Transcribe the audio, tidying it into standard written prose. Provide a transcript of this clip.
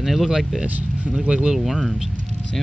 And they look like this. They look like little worms. See?